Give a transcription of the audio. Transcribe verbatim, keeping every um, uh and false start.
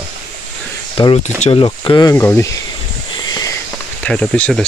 Tao lúc tôi chơi lọc cơ gọi đi thay đó bây giờ.